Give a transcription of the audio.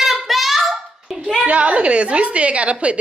Y'all, look at this. We still got to put